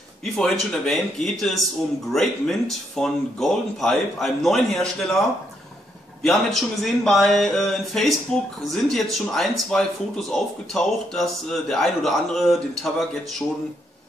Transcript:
Wie vorhin schon erwähnt, geht es um Grape Mint von Golden Pipe, einem neuen Hersteller. Wir haben jetzt schon gesehen, in Facebook sind jetzt schon ein, zwei Fotos aufgetaucht, dass der ein oder andere den Tabak jetzt schon